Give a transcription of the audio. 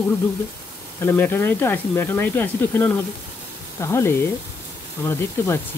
Group ঢুকবে, তাহলে মেটানাইটো acetophenone হবে। তাহলে আমরা দেখতে পাচ্ছি।